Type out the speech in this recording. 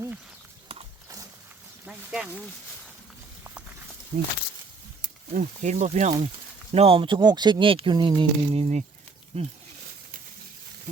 มาจ้าง นี่ เห็นบ่พี่น้อง นี่ หน่อมันสงกเสกเงกอยู่นี่ นี่ นี่ นี่ นี่